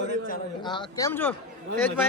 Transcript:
હા, કેમ છો તેજભાઈ?